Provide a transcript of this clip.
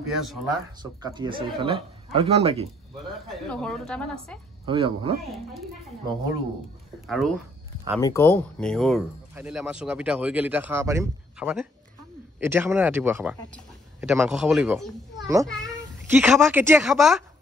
পিঁয়াজ হলা চব কাটি আছে এইফালে। আৰু কিমান বাকী? নহৰু দুটামান আছে। হৈ যাব ন? নহৰু আৰু আমি কওঁ নেহুৰ। ফাইনেলি আমাৰ চুঙা পিঠা হৈ গ'ল, এতিয়া খাব পাৰিম। খাবানে? এতিয়া খাবানে ৰাতিপুৱা খাবা? এতিয়া মাংস খাব লাগিব ন? কি খাবা, কেতিয়া খাবা?